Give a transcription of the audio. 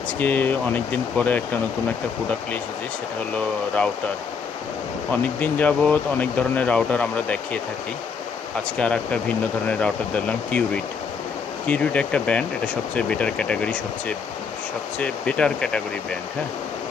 আজকে অনেকদিন পরে একটা নতুন একটা প্রোডাক্ট নিয়ে এসেছি, সেটা হলো রাউটার। অনেকদিন যাবৎ অনেক ধরনের রাউটার আমরা দেখিয়ে থাকি। আজকে আর একটা ভিন্ন ধরনের রাউটার দেখলাম, কিউরিট। কিউরিট একটা ব্র্যান্ড, এটা সবচেয়ে বেটার ক্যাটাগরি, সবচেয়ে সবচেয়ে better category brand. হ্যাঁ।